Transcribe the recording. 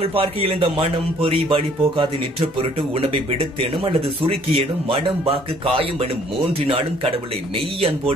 பார்க்கையில் இந்த மனம் பொறி வழி போகாது நிற்ற பொருட்டு உணவை விடுத்தேனும் அல்லது சுருக்கியேனும் மனம் வாக்கு காயம் எனும் மூன்று நாளும் கடவுளை மெய் அன்போடு.